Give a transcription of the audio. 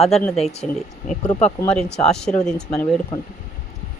ఆదరణ దయచండి. మీ కృప కుమ్మరించి ఆశీర్వదించమని వేడుకుంటూ.